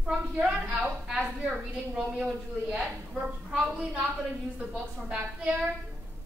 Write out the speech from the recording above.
From here on out, as we are reading Romeo and Juliet, we're probably not going to use the books from back there.